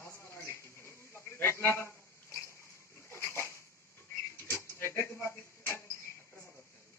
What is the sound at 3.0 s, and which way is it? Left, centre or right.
Dog, left.